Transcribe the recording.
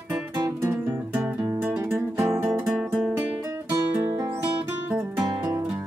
(no speech)